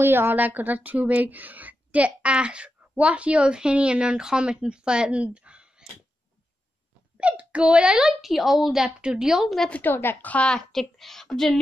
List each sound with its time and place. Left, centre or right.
0.0 s a woman's voice: right
0.4 s a woman's voice: right
7.2 s a child's voice: right
8.2 s a woman's voice: centre
8.8 s a woman's voice: centre
9.4 s a woman's voice: centre
9.7 s a woman's voice: left
10.7 s a woman's voice: centre